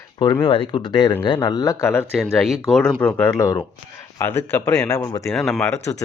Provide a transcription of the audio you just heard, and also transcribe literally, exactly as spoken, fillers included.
பொறுமையாக வதக்கி விட்டுட்டே இருங்க. நல்லா கலர் சேஞ்ச் ஆகி கோல்டன் ப்ரௌன் கலரில் வரும். அதுக்கப்புறம் என்ன பண்ண பார்த்தீங்கன்னா, நம்ம அரைச்சி வச்ச.